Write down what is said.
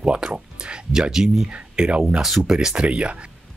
Ya Jimmy era una superestrella.